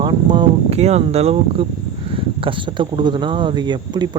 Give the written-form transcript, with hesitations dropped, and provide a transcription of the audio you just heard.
ஆன்மாவுக்கே அந்த அளவுக்கு கஷ்டத்தை கொடுக்குதுன்னா அது எப்படிப்பட்ட.